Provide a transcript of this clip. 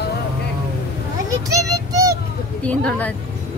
3 तोंडात.